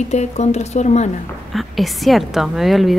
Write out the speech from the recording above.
Contra su hermana. Ah, es cierto, me había olvidado.